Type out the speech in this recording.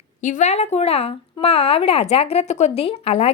ఇవాళ కూడా మా ఆవిడ అజాగ్రత్త కొద్దీ అలాగే.